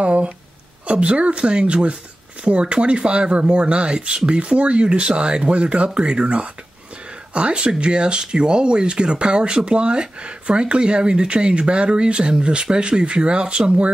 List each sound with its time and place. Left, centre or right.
0.0 s speech: right
7.3 s speech: right